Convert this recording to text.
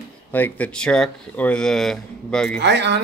Like the truck or the buggy? I